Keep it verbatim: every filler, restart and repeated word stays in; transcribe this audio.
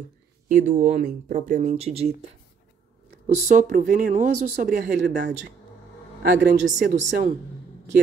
e do homem propriamente dita. O sopro venenoso sobre a realidade. A grande sedução que